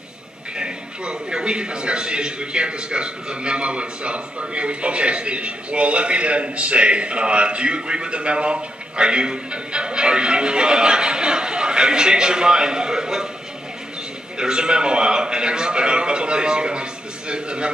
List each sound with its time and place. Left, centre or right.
0.6 s a man's voice: centre
14.4 s a man's voice: centre